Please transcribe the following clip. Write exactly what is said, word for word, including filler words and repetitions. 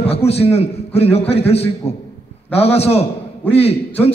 바꿀 수 있는 그런 역할이 될 수 있고, 나아가서 우리 전